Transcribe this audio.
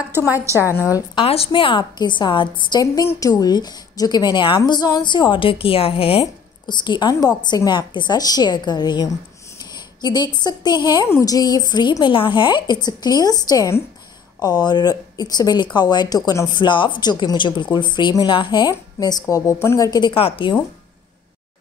To my channel. आज मैं आपके साथ स्टैम्पिंग टूल जो कि मैंने अमेज़ॉन से ऑर्डर किया है उसकी अनबॉक्सिंग मैं आपके साथ शेयर कर रही हूँ। ये देख सकते हैं मुझे ये फ्री मिला है। It's a clear stamp और इसमें लिखा हुआ है token of love, जो कि मुझे बिल्कुल फ्री मिला है। मैं इसको अब ओपन करके दिखाती हूँ।